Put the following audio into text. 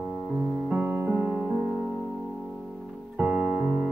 (no speech)